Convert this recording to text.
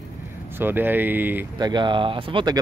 So di ay taga asa mo, taga.